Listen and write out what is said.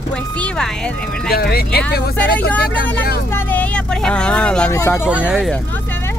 Pues sí, va, es de verdad. Ya ves, es que vos pero yo hablo de la amistad de ella, por ejemplo. Ah, la amistad con ella. No se ve.